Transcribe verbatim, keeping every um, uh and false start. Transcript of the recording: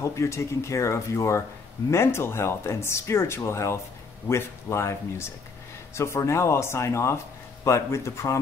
Hope you're taking care of your mental health and spiritual health with live music. So for now, I'll sign off, but with the promise.